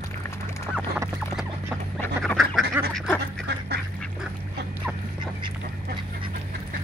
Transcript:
(no speech)